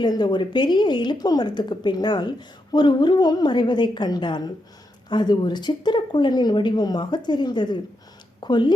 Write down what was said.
இருந்த ஒரு பெரிய இலுப்ப மரத்துக்கு பின்னால் ஒரு உருவம் மறைவதைக் கண்டான். அது ஒரு சித்திரக்குள்ளனின் வடிவமாக தெரிந்தது. கொல்லி.